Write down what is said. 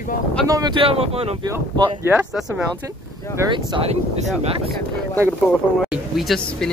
I'm not meant to have my phone on, Bill. But yes, that's a mountain. Very exciting. This is Max. Okay, I'm not gonna put my phone away. We just finished.